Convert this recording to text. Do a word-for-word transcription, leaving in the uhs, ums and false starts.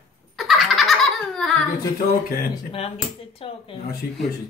She gets a token. Mom gets a token. Now she wishes.